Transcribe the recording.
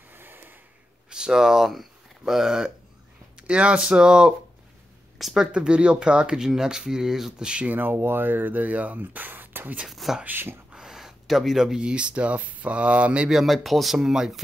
So, but yeah, so expect the video package in the next few days with the Shayna Wire, the WWE stuff. Maybe I might pull some of my